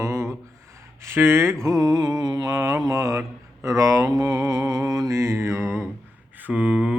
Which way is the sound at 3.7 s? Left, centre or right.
Right.